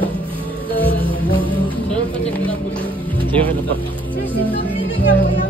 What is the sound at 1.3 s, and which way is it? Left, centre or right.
Music, centre.